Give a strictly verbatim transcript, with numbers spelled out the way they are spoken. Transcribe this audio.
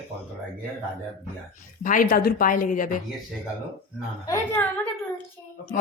কলতলায় গিয়ে রাজা দিয়ে আসবে। ভাই, দাদুর পায়ে লেগে যাবে। দিয়ে সে গেল না না। এই যে আমাকে তুলছে।